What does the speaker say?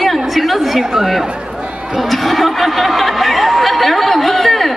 그냥 질러 주실 거예요. 여러분, 무튼.